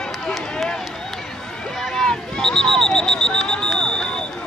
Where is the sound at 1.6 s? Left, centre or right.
Centre.